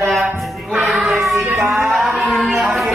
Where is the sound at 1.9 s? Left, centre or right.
Centre.